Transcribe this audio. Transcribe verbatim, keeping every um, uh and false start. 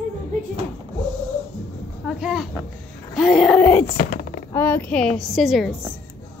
Okay. I have it. Okay, scissors.